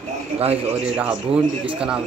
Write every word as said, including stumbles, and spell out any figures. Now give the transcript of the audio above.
Guys. और ये रहा भूंड जिसका नाम।